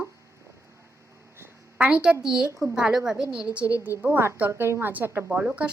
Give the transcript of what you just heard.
পানিটা দিয়ে খুব ভালোভাবে নেড়ে চেড়ে দিব আর তরকারির মাঝে একটা বলক।